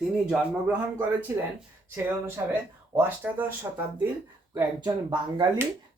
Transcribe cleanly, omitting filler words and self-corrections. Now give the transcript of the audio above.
তিনি জন্মগ্রহণ করেছিলেন সেই অনুসারে অষ্টাদশ শতাব্দীর একজন বাঙালি।